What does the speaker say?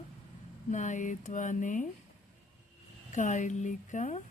ನಾಯೇತ್ವಾನೆ ಕಾಯಿಲಿಕ.